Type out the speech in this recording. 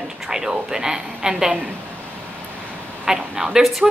To try to open it, and then I don't know. There's two